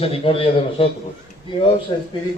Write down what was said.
Misericordia de nosotros. Dios Espíritu.